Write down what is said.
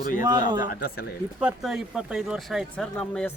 ಸುಮಾರು ಅಡ್ರೆಸ್ ಎಲ್ಲ ಹೇಳಿ. 20-25 ವರ್ಷ ಆಯ್ತು ಸರ್ ನಮ್ಮ.